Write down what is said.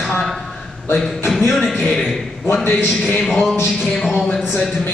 Like communicating. One day she came home and said to me,